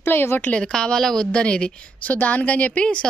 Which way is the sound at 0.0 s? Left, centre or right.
Left.